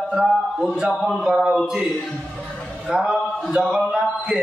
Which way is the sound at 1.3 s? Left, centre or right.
Centre.